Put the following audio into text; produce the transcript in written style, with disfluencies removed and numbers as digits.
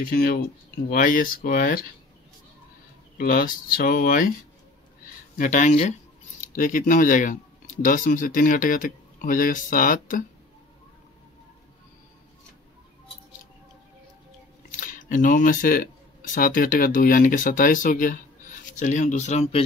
लिखेंगे y square plus 6y घटाएंगे तो ये कितना हो जाएगा, 10 में से 3 घटेगा तो हो जाएगा 7, 9 में से 7 घटेगा 2, यानी कि 27 हो गया। चलिए हम दूसरा पेज।